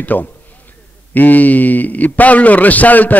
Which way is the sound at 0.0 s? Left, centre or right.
Left.